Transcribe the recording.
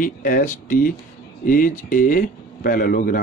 PST is a parallelogram.